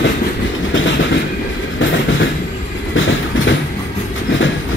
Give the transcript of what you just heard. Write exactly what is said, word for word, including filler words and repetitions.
(no speech)